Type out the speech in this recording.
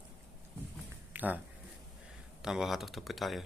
А, там багато хто питає.